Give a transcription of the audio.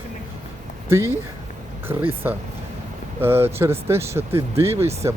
Ти криса через те, що ти дивишся.